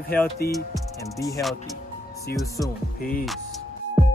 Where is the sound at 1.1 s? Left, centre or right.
Centre.